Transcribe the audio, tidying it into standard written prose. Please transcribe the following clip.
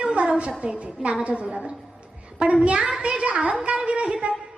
उभं राहू शकतं इथे ज्ञानाच्या जोरावर. पण ज्ञान ते जे अहंकार विरहित आहे.